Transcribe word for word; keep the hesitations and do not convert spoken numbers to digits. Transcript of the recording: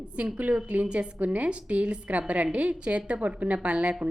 సింకులు clean చేసుకునే steel scrubber అండి. చేత్తో పట్టుకునే పని లేకుండా.